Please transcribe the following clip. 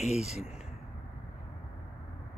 Amazing.